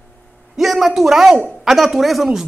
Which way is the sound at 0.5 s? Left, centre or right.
Centre.